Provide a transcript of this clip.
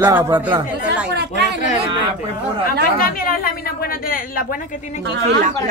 Lado, por atrás. Por atrás. Por atrás. Cambia las láminas buenas de las buenas que tiene aquí.